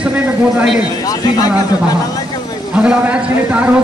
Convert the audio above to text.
समय में बोल आएंगे सीमा से बाहर। अगला मैच के लिए तैयार हो।